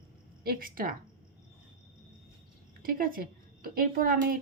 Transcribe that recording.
Extra, ঠিক আছে। তো এরপর আমি।